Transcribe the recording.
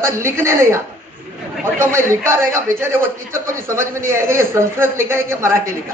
लिखने नहीं आता। और तो मैं लिखा रहेगा, बेचारे वो टीचर को भी समझ में नहीं आएगा ये संस्कृत लिखा है कि मराठी लिखा।